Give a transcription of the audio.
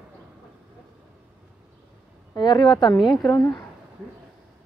Allá arriba también, creo, ¿no?